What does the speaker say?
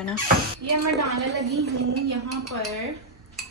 ये मैं डालने लगी हूँ यहाँ पर।